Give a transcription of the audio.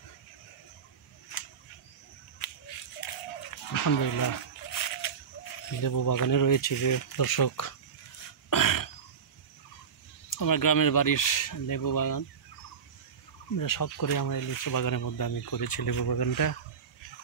আলহামদুলিল্লাহ, লেবু বাগানে রয়েছে যে দর্শক, আমার গ্রামের বাড়ির লেবু বাগান। শখ করে আমার এই লিচু বাগানের মধ্যে আমি করেছি লেবু বাগানটা।